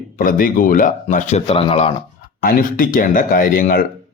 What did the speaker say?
പ്രതികൂല നക്ഷത്രങ്ങളാണ്. അനുഷ്ഠിക്കേണ്ട കാര്യങ്ങൾ.